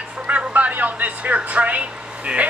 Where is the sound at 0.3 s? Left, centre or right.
Right.